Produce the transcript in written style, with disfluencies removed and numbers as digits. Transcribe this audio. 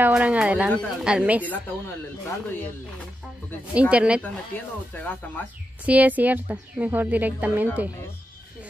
Ahora en adelante, al mes. Dilata uno el saldo y el... Porque internet. Estás metiendo, se gasta más. Sí, es cierto. Mejor directamente.